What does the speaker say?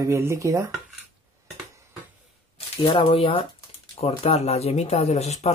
Bien líquida. Y ahora voy a cortar las yemitas de los espárragos.